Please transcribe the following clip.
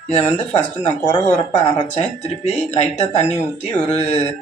இதை வந்து ஃபஸ்ட்டு நான் கொர கொரப்பாக அரைச்சேன். திருப்பி லைட்டாக தண்ணி ஊற்றி ஒரு